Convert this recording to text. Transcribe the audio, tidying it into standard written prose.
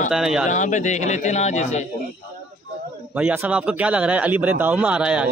होता है ना यार। यहाँ पे देख लेते ना जैसे। भाई आसफ, आपको क्या लग रहा है, अली बड़े दाव में आ रहा है आज?